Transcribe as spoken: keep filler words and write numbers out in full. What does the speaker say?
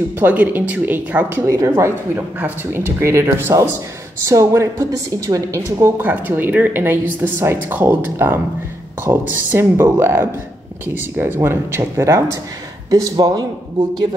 Plug it into a calculator, right? We don't have to integrate it ourselves. So when I put this into an integral calculator and I use the site called um, called Symbolab, in case you guys want to check that out, this volume will give